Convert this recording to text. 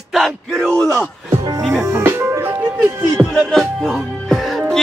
Tan cruda? Dime por qué. Necesito la razón.